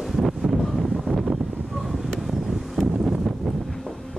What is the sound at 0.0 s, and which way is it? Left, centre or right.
Wind noise, centre.